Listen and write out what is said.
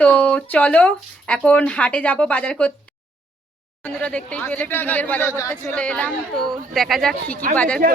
তো চলো এখন হাটে যাব বাজার করতে। বন্ধুরা দেখতেই পেলে পিকনিকের বাজার করতে চলে এলাম। তো দেখা যাক কি কি বাজার।